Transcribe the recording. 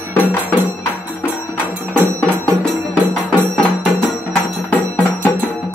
(no speech)